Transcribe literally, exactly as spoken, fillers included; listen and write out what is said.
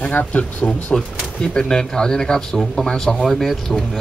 นะครับ จุดสูงสุดที่เป็นเนินเขาเนี่ยนะครับ สูงประมาณ สองร้อย เมตร สูงเหนือ